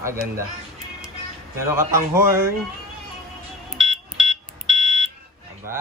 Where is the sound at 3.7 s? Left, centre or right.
Centre.